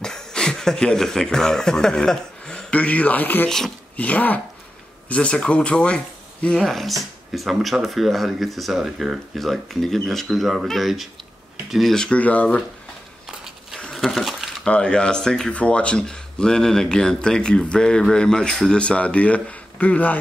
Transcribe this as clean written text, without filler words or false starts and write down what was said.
He had to think about it for a minute. Boo, do you like it? Yeah. Is this a cool toy? Yes. He said, I'm gonna try to figure out how to get this out of here. He's like, can you get me a screwdriver, Gage? Do you need a screwdriver? All right, guys, thank you for watching. Lennon, again, thank you very, very much for this idea. Boo.